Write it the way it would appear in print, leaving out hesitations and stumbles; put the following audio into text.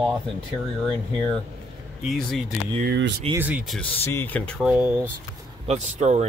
Cloth interior in here, easy to use, easy to see controls. Let's throw her